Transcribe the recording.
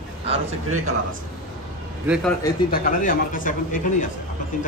আর হচ্ছে grey colour আছে। Grey colour, এই তিনটা কালারই আমার কাছে এখন এখানেই আছে। আপনার তিনটা।